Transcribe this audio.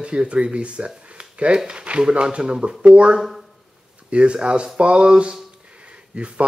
Into your 3V set. Okay, moving on to number 4 is as follows. You